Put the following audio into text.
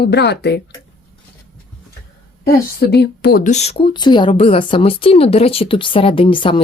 Обрати теж собі подушку. Цю я робила самостійно. До речі, тут всередині саме.